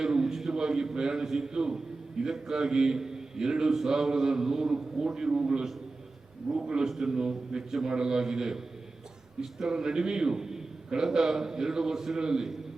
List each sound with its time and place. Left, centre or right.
0.0 s a sound: centre
0.5 s a man's voice: centre
6.8 s a man's voice: centre